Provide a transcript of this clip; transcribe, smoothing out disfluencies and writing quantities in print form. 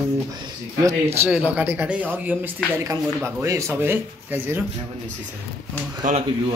यो चाहिँ ल काटे काटे अघि यो मिस्त्री दाइले काम गर्नुभएको है सबै है गाइजहरू। तलको भ्यू।